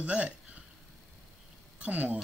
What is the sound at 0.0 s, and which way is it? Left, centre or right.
Speech, right.